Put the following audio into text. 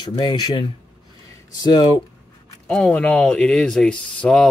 Transformation. So, all in all, it is a solid.